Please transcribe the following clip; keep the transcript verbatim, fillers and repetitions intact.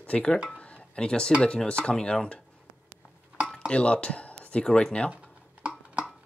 Thicker, and you can see that you know it's coming around a lot thicker right now.